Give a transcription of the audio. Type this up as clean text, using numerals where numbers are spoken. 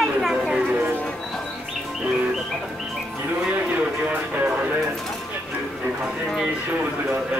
二宮駅で起きました河川に支障物があった。